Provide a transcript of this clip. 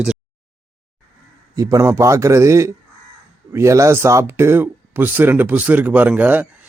இப்போ நம்ம பார்க்குறது இலை சாப்பிட்டு புஸ்ஸு, ரெண்டு புஸ்ஸு இருக்குது பாருங்கள்.